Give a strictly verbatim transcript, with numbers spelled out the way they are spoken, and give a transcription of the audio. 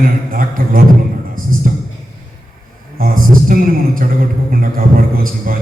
Doctor లోపల ఉన్నాడు. ఆ సిస్టమ్ ఆ సిస్టమ్ని మనం చెడగొట్టుకోకుండా కాపాడుకోవాల్సిన బాధ్యత.